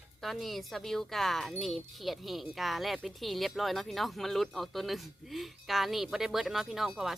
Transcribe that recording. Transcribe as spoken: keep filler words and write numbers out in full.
ตอนนี้สบิวกะหนีบเขียดแห่งกาและเป็นที่เรียบร้อยเนาะพี่น้องมันหลุดออกตัวหนึ่ง กาหนีบบ่ได้เบิดเนาะพี่น้องเพราะว่า